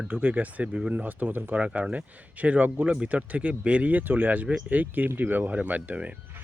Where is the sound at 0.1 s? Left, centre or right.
Right.